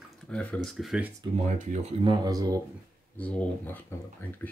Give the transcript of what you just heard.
Eifer des Gefechts, Dummheit, wie auch immer. Also so macht man das eigentlich.